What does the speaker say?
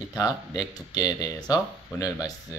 기타 넥 두께에 대해서 오늘 말씀.